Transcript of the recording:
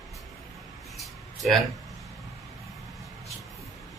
Yan.